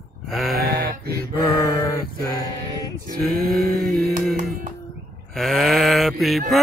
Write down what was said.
Happy birthday to you. Happy birthday.